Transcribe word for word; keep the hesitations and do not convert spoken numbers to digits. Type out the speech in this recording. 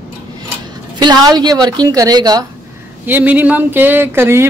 फ़िलहाल ये वर्किंग करेगा। ये मिनिमम के करीब।